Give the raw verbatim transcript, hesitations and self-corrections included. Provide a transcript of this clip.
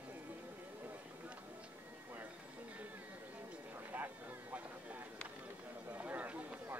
Where? Our pack, we're watching our pack.